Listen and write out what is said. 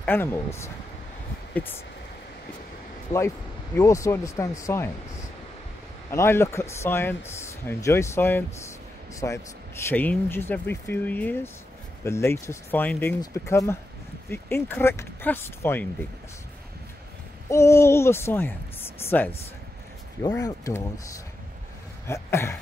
Animals. It's life. You also understand science. And I look at science, I enjoy science. Science changes every few years. The latest findings become the incorrect past findings. All the science says if you're outdoors,